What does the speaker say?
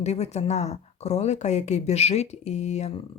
Дивиться на кролика, який біжить і.